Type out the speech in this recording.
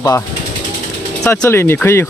吧，在这里你可以。